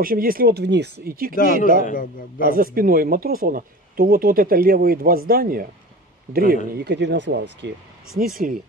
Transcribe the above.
Общем, если вот вниз идти к ней, да, а за спиной Матросовна, то вот это левые два здания, древние, екатеринославские, снесли.